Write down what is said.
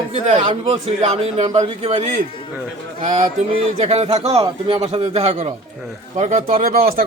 আমি বলছি যে আমি মেম্বার বিকে বাড়ি, তুমি যেখানে থাকো তুমি আমার সাথে দেখা করো, পরে কয়, তোর ব্যবস্থা।